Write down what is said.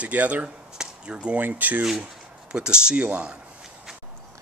Together, you're going to put the seal on.